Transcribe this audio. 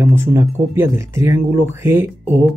Hagamos una copia del triángulo GOQ.